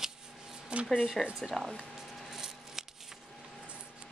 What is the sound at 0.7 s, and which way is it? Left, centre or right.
Speech, right.